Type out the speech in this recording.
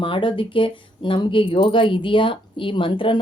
ಮಾಡೋದಕ್ಕೆ ನಮಗೆ ಯೋಗ ಇದೆಯಾ? ಈ ಮಂತ್ರನ.